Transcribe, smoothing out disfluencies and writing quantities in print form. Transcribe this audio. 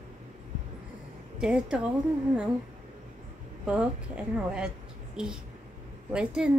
Digital new book and written.